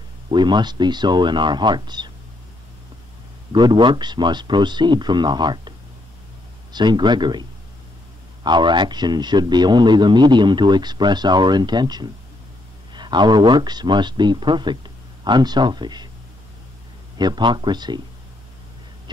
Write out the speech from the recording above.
We must be so in our hearts. Good works must proceed from the heart. St. Gregory. Our actions should be only the medium to express our intention. Our works must be perfect, unselfish. Hypocrisy.